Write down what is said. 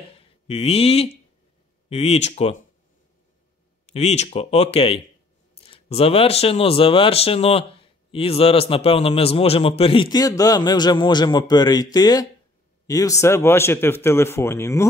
Вічко. Вічко, окей. Завершено, завершено. І зараз, напевно, ми зможемо перейти. Да, ми вже можемо перейти і все бачити в телефоні. Ну.